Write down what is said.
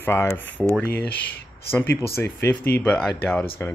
540-ish. Some people say 50, but I doubt it's gonna